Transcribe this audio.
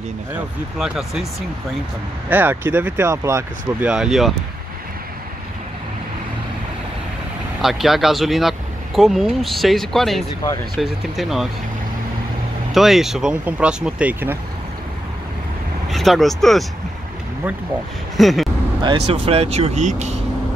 Ali, né, É, eu vi placa 6,50, mano. É, aqui deve ter uma placa se bobear ali, ó. Aqui a gasolina comum 6,40. 6,40. 6,39. Então é isso, vamos para um próximo take, né? Tá gostoso? Muito bom. Aí esse é o Fred e o Rick.